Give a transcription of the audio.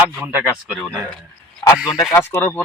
8 ঘন্টা কাজ করে ওনারা। 8 ঘন্টা কাজ করার পর।